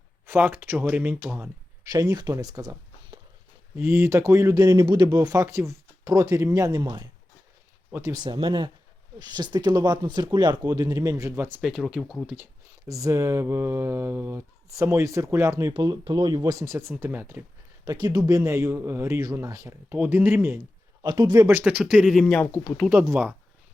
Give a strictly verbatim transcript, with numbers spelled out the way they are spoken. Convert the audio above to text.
Факт, чого ремінь поганий. Ще ніхто не сказав. І такої людини не буде, бо фактів проти ремня немає. От і все. У мене шести кіловатну циркулярку один ремінь вже двадцять п'ять років крутить. З е, самою циркулярною пил- пилою вісімдесят сантиметрів. Такі дуби нею е, ріжу нахер. То один ремінь. А тут, вибачте, чотири ремня вкупу, тут а два.